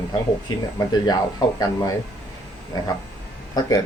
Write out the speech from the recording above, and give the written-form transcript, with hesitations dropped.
ทั้ง 6 ชิ้นเนี่ยมันจะยาวเท่ากันไหม นะครับ ถ้าเกิด